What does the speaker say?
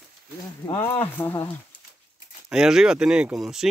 Ah. Ahí arriba tenés como 5.